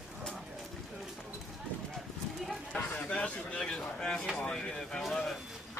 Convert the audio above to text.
Fast is negative. Fast is negative. I love it.